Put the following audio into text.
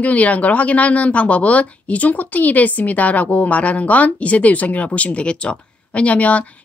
유산균이라는 걸 확인하는 방법은 이중 코팅이 되어 있습니다 라고 말하는 건 2세대 유산균이라고 보시면 되겠죠. 왜냐하면